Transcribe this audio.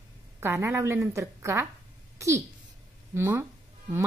काना लावल्यानंतर का, की, म.